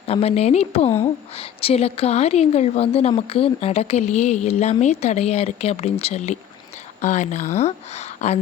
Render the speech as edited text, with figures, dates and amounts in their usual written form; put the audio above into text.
நம்ம நினைப்போம், சில காரியங்கள் வந்து நமக்கு நடக்கலையே, எல்லாமே தடையாக இருக்கே அப்படின்னு சொல்லி. ஆனால்